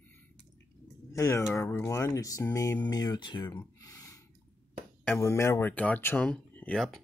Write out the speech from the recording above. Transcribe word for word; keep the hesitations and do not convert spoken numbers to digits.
Hello everyone, it's me, Mewtwo. And we met with Garchomp, yep.